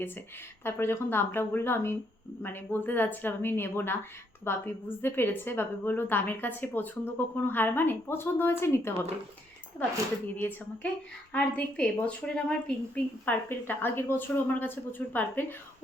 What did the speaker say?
তারপরে যখন দামটা বললো, আমি মানে বলতে যাচ্ছিলাম আমি নেবো না, তো বাপি বুঝতে পেরেছে। বাপি বললো দামের কাছে পছন্দ কখনো হার মানে, পছন্দ হয়েছে নিতে হবে। তো বাপি এটা দিয়ে দিয়েছে আমাকে। আর দেখবে বছরের আমার পিঙ্ক পিঙ্ক পার্পেলটা, আগের বছরও আমার কাছে প্রচুর পার্পেল।